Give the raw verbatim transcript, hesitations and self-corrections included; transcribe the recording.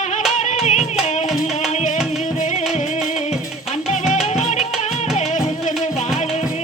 வருவீங்க உள்ளம் ஏங்குது. அந்த ஒரு நொடிக்காக உசுறு வாழுது.